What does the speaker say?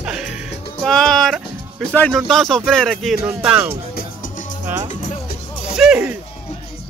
Para! Pessoas não estão a sofrer aqui, não estão. Ah? Sim!